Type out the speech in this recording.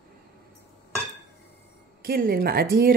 كل المقادير.